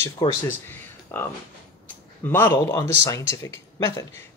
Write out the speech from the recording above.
Of course, is modeled on the scientific method.